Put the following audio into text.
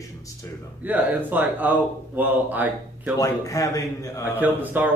To them. Yeah, it's like, oh, well, I killed the Star